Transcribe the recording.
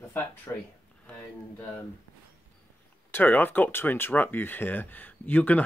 The factory and Terry, I've got to interrupt you here. You're going to